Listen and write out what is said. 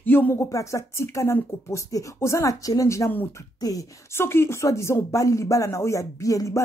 Yo moko mpe akisa, tika nanu koposte. Oza na challenge na mutu te. Soki soi disant obali, libala na oyo ya bien, libala.